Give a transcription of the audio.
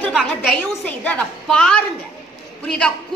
இருக்காங்க. தயவு செய்து அதை பாருங்க, புரியுதா?